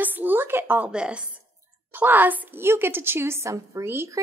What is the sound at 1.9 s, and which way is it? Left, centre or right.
A woman's voice, right.